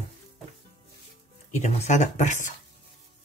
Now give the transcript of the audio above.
Idemo sada brzo.